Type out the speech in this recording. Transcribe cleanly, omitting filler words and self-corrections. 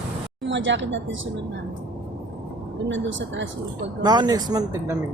Yung mga jacket natin sunod namin. Yung nandun sa taas yung pag Baka next month tiglamig.